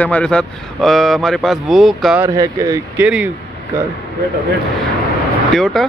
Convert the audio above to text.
हमारे साथ हमारे पास वो कार है, केरी कार, टोयोटा।